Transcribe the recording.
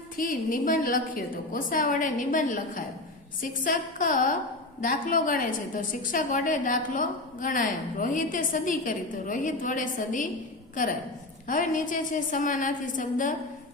થી નિબંધ લખ્યો તો કોસા વડે નિબંધ લખાયો. શિક્ષક દાખલો ગણે છે તો શિક્ષક વડે દાખલો ગણાયો. રોહિતે સદી કરી તો રોહિત વડે સદી કરાય. હવે નીચે છે સમાનાર્થી શબ્દ.